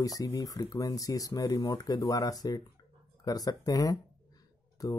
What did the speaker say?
सी भी फ्रीक्वेंसी इसमें रिमोट के द्वारा सेट कर सकते हैं। तो।